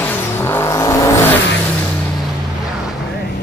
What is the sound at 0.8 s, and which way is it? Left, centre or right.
Vehicle, left.